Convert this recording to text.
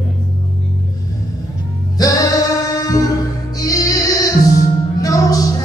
There is no